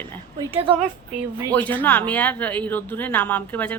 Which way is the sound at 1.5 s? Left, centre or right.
Centre.